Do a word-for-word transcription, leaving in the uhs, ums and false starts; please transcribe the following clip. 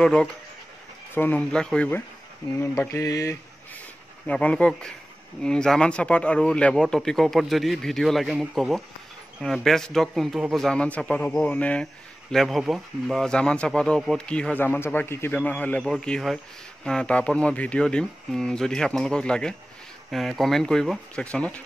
Dog. চ' নোমবিলাক সৰিবই। বাকী আপোনালোকক জাৰ্মান চাপাৰ্ট আৰু লেবৰ টপিকৰ ওপৰত যদি ভিডিঅ' লাগে মোক ক'ব। বেষ্ট ডগ কোনটো হ'ব, জাৰ্মান চাপাৰ্ট হ'ব নে লেব হ'ব, বা জাৰ্মান চাপাৰ্টৰ ওপৰত কি হয়, জাৰ্মান চাপাৰ্ট কি কি বেমাৰ হয়, লেবৰ কি হয়, তাৰ ওপৰত মই ভিডিঅ' দিম। যদিহে আপোনালোকক লাগে কমেণ্ট কৰিব ছেকশ্যনত।